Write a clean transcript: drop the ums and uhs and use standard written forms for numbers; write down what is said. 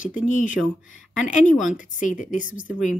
Than usual, and anyone could see that this was the room.